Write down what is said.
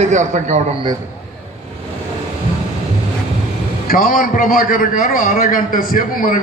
అర్థం కావడం లేదు. కామన్ ప్రభాకర్ గారు అరగంట సేపు మన